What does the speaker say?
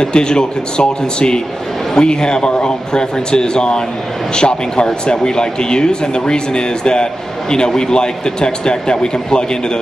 A digital consultancy, we have our own preferences on shopping carts that we like to use, and the reason is that, you know, we like the tech stack that we can plug into those.